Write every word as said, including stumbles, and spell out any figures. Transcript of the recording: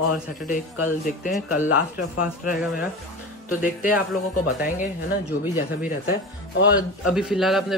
और सैटरडे कल देखते हैं, कल लास्ट फास्ट रहेगा मेरा, तो देखते हैं, आप लोगों को बताएंगे, है ना, जो भी जैसा भी रहता है। और अभी फ़िलहाल अपने।